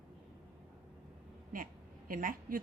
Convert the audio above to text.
เนี่ยเห็นไหมอยู่